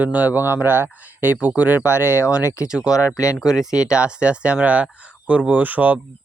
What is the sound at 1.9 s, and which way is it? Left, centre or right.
Speech, left.